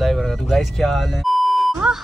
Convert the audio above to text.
तो गाइस क्या हाल है?